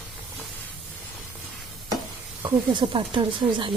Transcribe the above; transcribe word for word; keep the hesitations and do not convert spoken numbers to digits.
खूप असं पातळसर झालं.